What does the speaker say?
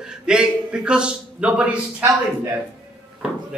Because nobody's telling them.